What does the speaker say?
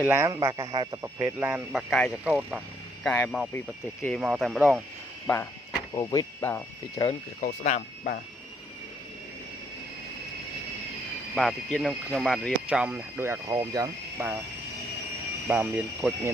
ឡានបាទគេហៅតែប្រភេទឡានបាទកែចកោតបាទកែមកពីប្រទេសគេមកតែម្ដងបាទកូវីដបាទពីច្រើនគឺចកោតស្ដាំបាទបាទទីទៀតនឹងខ្ញុំបាទរៀបចំដោយអាក្រហមអញ្ចឹងបាទបាទមានគុជមាន។